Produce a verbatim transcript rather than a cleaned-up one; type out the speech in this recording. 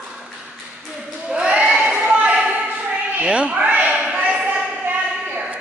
Good boy, good training. Yeah? All right, you guys got to get out of here.